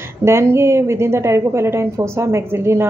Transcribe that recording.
Then ये within the pterygopalatine fossa maxillary.